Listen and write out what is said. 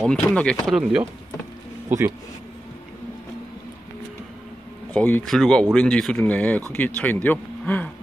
엄청나게 커졌는데요. 보세요. 거의 귤과 오렌지 수준의 크기 차이인데요.